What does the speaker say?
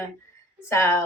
Sa